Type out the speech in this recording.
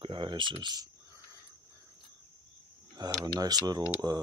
Guys, I have a nice little